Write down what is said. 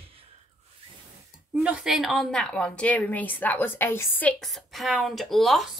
Nothing on that one, dearie me. So that was a £6 loss.